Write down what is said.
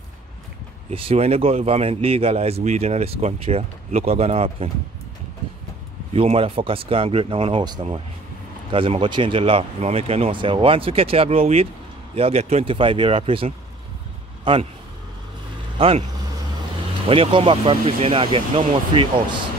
You see, when the government legalize weed in this country, look what's gonna happen. You motherfuckers can't grow it in own house no more. Because dem a go change the law. Dem a make you know seh once we catch you grow weed, you get 25 year of prison. And when you come back from prison, you nah get no more free house.